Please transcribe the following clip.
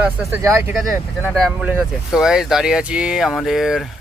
আস্তে আস্তে যাই, ঠিক আছে? পেছনে একটা অ্যাম্বুলেন্স আছে। তো গাইস দাঁড়িয়ে আছি আমাদের।